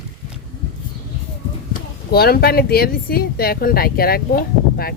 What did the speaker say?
গরম পানি দিয়ে দিছি, তো এখন ডাইকা রাখবো।